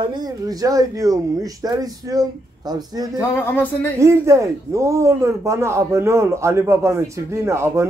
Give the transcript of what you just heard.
Rica ediyorum, müşteri istiyorum. Tavsiye ederim. Tamam ama sen ne? Bir de ne olur bana abone ol. Ali Baba'nın çiftliğine abone.